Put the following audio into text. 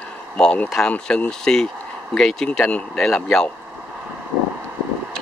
Bọn tham sân si gây chiến tranh để làm giàu.